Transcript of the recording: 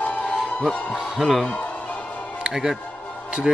Well, hello. I got today.